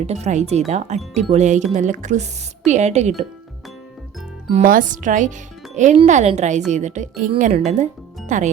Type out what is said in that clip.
Fry ചെയ്താൽ അടിപൊളിയായിരിക്കും, നല്ല ക്രിസ്പി ആയിട്ട് കിട്ടും. Must try. എന്തായാലും ട്രൈ ചെയ്തിട്ട് എങ്ങനെയുണ്ടെന്ന്.